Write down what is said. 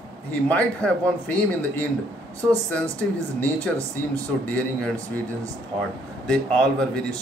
He might have won fame in the end. So sensitive his nature seemed, so daring and sweet in his thought. They all were very